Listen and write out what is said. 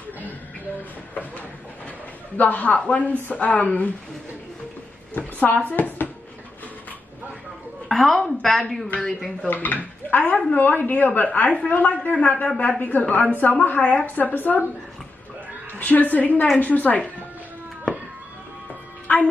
The hot ones, sauces. How bad do you really think they'll be? I have no idea, but I feel like they're not that bad because on Salma Hayek's episode, she was sitting there and she was like, I